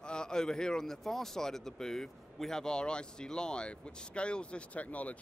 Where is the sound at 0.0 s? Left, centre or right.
Centre.